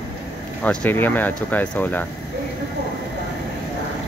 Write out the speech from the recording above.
Australia में आ चुका है 16।